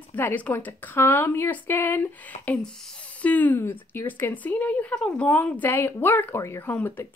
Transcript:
That is going to calm your skin and soothe your skin. So, you know, you have a long day at work or you're home with the